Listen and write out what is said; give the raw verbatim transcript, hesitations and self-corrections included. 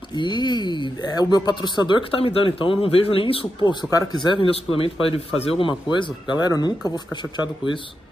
E é o meu patrocinador que tá me dando, então eu não vejo nem isso. Pô, se o cara quiser vender o suplemento para ele fazer alguma coisa, galera, eu nunca vou ficar chateado com isso.